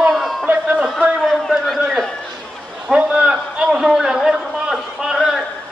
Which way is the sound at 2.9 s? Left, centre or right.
Right.